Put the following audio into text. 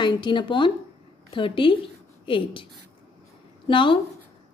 19 upon 38. Now